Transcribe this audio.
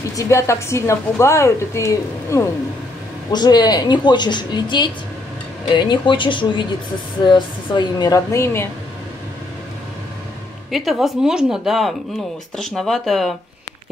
И тебя так сильно пугают, и ты, ну, уже не хочешь лететь, не хочешь увидеться со своими родными. Это возможно, да, ну, страшновато.